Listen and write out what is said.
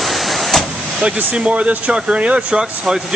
If you'd like to see more of this truck or any other trucks, all you have to do